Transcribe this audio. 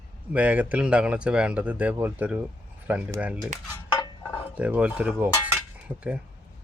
വേഗത്തിൽ ഉണ്ടാക്കണമെന്ന് വെച്ചാൽ വേണ്ടത് ഇതേപോലത്തെ ഒരു ഫ്രണ്ട് പാനൽ, ഇതേപോലത്തെ ഒരു ബോക്സ്. ഓക്കെ.